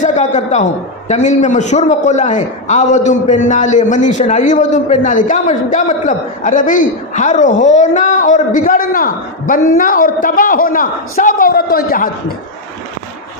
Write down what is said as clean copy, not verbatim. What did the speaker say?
कहा करता हूँ, तमिल में मशहूर मकोला है, आवदुम पेन्नाले मनीषन अईवदुम पेन्नाले। क्या मतलब? अरे भाई, हर होना और बिगड़ना, बनना और तबाह होना सब औरतों के हाथ में।